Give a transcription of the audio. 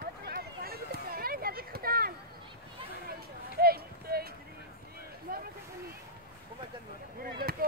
Dat heb ik gedaan. 1, 2, 3, 4.